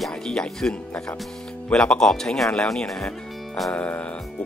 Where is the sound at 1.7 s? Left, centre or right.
Centre.